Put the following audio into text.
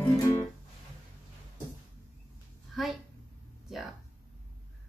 はい、じゃあ。